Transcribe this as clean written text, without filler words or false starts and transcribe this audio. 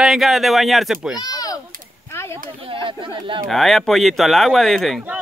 Traen ganas de bañarse, pues. Ay, apoyito al agua, dicen.